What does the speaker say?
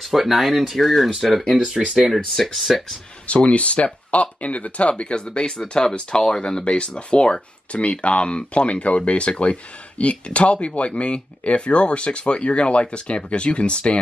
6'9" interior instead of industry standard 6'6". So when you step up into the tub, because the base of the tub is taller than the base of the floor to meet plumbing code, basically, tall people like me, if you're over 6 foot, you're going to like this camper because you can stand.